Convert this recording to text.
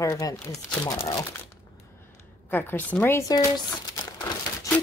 Event is tomorrow. Got Chris some razors, two